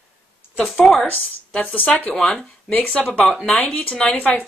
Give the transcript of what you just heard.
The force, that's the second one, makes up about 90 to 95%